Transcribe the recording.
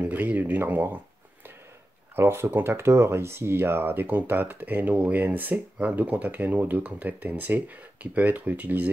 Grille d'une armoire. Alors ce contacteur, ici, il y a des contacts NO et NC, hein, deux contacts NO, deux contacts NC, qui peuvent être utilisés.